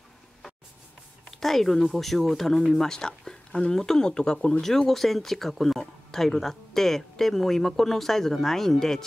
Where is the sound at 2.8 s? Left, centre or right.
Centre.